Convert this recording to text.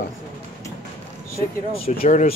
Shake it off. Sojourner's.